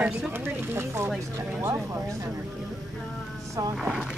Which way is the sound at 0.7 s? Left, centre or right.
Right.